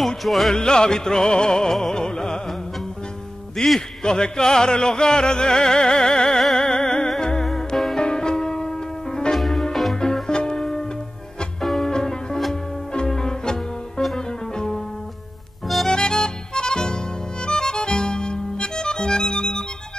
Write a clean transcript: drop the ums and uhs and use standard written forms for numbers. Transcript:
En la vitrola, discos de Carlos Gardel.